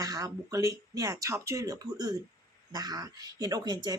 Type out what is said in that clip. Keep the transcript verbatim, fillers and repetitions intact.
นะคะ บุคลิกเนี่ยชอบช่วยเหลือผู้อื่นนะคะ เห็นอกเห็นใจ